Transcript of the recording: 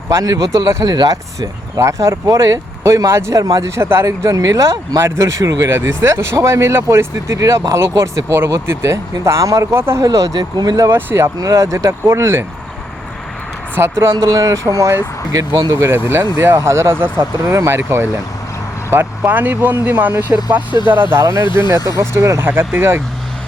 পানির বোতলটা খালি রাখছে, রাখার পরে ওই মাঝি আর মাঝির সাথে আরেকজন মিলা মারধর শুরু করে দিছে। তো সবাই মিলা পরিস্থিতিটা ভালো করছে পরবর্তীতে। কিন্তু আমার কথা হলো যে কুমিল্লাবাসী আপনারা যেটা করলেন, ছাত্র আন্দোলনের সময় গেট বন্ধ করে দিলেন, দেয়া হাজার হাজার ছাত্ররা মার খাওয়াইলেন, বাট পানিবন্দি মানুষের পাশে যারা দাঁড়ানোর জন্য এত কষ্ট করে ঢাকা থেকে।